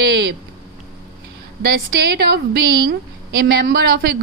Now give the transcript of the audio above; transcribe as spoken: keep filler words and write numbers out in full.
The state of being a member of a.